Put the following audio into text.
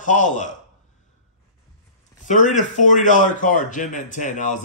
Hollow. $30 to $40 card, Gem Mint 10. I was